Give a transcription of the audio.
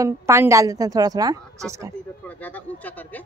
पानी डाल देते हैं थोड़ा थोड़ा। हाँ, थोड़ा ज़्यादा ऊंचा करके।